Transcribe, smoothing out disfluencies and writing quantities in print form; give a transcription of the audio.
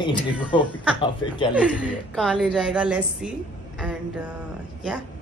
Indigo कहाँ पे क्या ले चलेगा, कहाँ ले जाएगा, let's see. And yeah.